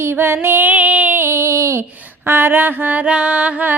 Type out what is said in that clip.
ಶಿವನೇ ಹರ ಹರ.